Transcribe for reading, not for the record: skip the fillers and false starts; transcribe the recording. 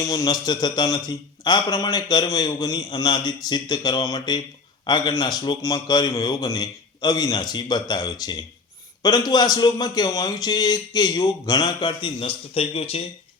નષ્ટ થતા નથી. આ પ્રમાણે કર્મયોગની અનાદિત સિદ્ધ કરવા માટે આગળના શ્લોકમાં કર્મયોગને અવિનાશી બતાવ્યો છે. પરંતુ આ શ્લોકમાં કહેવામાં આવ્યું છે કે યોગ ઘણા કાળથી નષ્ટ થઈ ગયો છે.